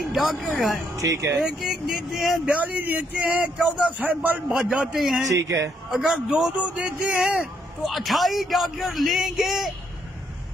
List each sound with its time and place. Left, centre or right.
0.1 s a man's voice: centre
0.9 s speech: right
1.4 s a man's voice: centre
2.4 s speech: right
4.5 s a man's voice: centre
5.2 s speech: right
5.9 s a man's voice: centre
7.8 s a man's voice: centre